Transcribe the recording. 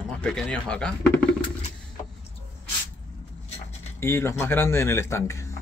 Los más pequeños acá y los más grandes en el estanque.